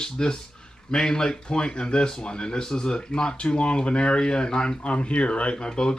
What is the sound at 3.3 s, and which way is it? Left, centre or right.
Speech, left.